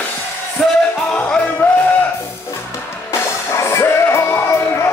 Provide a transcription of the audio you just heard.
Say I read. Say I.